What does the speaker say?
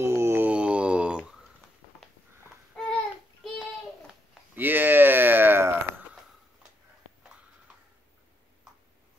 Yeah.